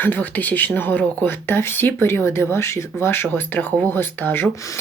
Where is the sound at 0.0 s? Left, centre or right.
Left.